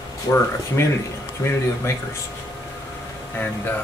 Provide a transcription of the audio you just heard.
We're a community of makers. And